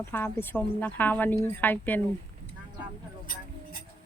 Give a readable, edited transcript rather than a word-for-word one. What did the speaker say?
พาไปชมนะคะ วันนี้ใครเป็น